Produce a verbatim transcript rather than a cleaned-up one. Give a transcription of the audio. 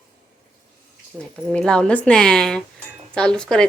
नाही, पण मी लावलंच नाही, चालूच करायचं.